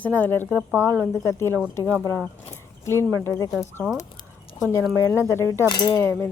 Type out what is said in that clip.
அதில் இருக்கிற பால் வந்து கத்தியில் ஒட்டிக்கும், அப்புறம் க்ளீன் பண்ணுறதே கஷ்டம். கொஞ்சம் நம்ம எண்ணெய் தடவிட்டு அப்படியே.